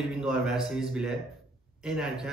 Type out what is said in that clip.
Bin dolar verseniz bile en erken.